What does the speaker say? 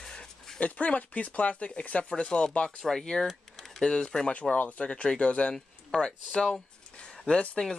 It's pretty much a piece of plastic except for this little box right here. This is pretty much where all the circuitry goes in. Alright, so this thing is